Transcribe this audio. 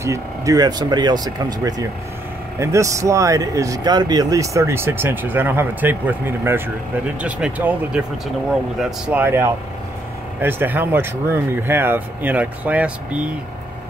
You do have somebody else that comes with you. And this slide is got to be at least 36 inches. I don't have a tape with me to measure it, but it just makes all the difference in the world with that slide out as to how much room you have in a Class B.